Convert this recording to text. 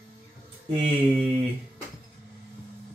Y.